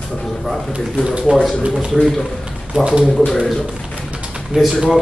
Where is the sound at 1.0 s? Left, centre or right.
Right.